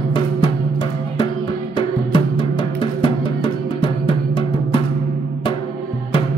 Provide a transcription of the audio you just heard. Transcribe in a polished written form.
(no speech)